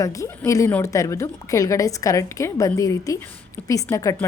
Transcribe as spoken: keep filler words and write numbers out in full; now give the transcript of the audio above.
ಇಲ್ಲಿ ನೋಡ್ತಾ ಇರ್ಬೋದು, ಕೆಳಗಡೆ ಸ್ಕರ್ಟ್ಗೆ ಬಂದು ಈ ರೀತಿ ಪೀಸ್ನ ಕಟ್.